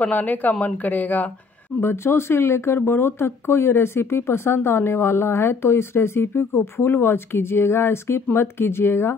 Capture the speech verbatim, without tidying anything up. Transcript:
बनाने का मन करेगा। बच्चों से लेकर बड़ों तक को ये रेसिपी पसंद आने वाला है, तो इस रेसिपी को फुल वॉच कीजिएगा, स्किप मत कीजिएगा।